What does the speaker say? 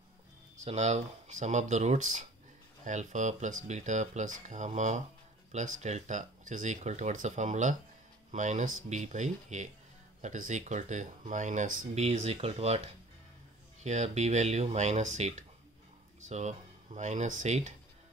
So now sum of the roots, alpha plus beta plus gamma plus delta, which is equal to, what's the formula? Minus b by a. That is equal to minus b is equal to what? Here b value minus 8. So minus 8.